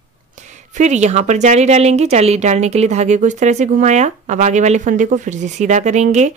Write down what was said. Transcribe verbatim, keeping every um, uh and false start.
फिर यहाँ पर जाली डालेंगे। जाली डालने के लिए धागे को इस तरह से घुमाया। अब आगे वाले फंदे को फिर से सीधा करेंगे।